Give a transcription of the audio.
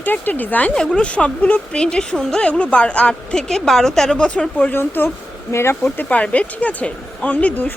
এটা একটা ডিজাইন, এগুলো সবগুলো প্রিন্টের সুন্দর। এগুলো 8 থেকে 12-13 বছর পর্যন্ত মেয়েরা পড়তে পারবে, ঠিক আছে? অনলি 200।